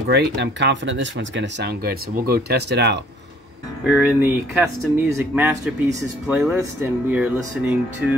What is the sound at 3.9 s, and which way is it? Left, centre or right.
Speech, centre.